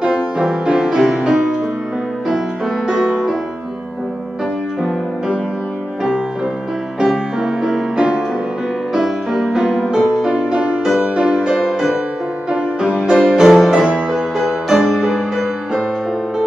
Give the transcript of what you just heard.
(no speech)